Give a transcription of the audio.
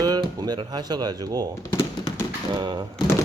구매를 하셔가지고.